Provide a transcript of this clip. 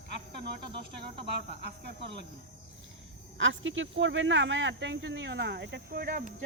8টা, 9টা, 10টা, 11টা, 12টা। আজকে আর করা লাগবে না। আজকে কি করবে না মায়া, টেনশন নিও না, এটা কইরা।